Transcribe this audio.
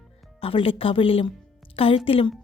അവളുടെ കവിളിലും കഴുത്തിലും.